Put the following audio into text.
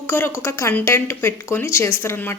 ఒక్కొక్కరు ఒక్కొక్క కంటెంట్ పెట్టుకొని చేస్తారనమాట.